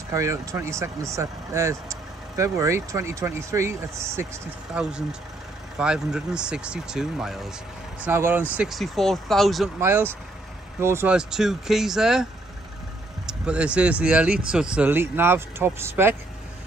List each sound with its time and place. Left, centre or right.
0.1 s speech: centre
13.3 s speech: centre